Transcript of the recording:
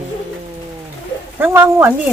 ทั้งว่างวดนี้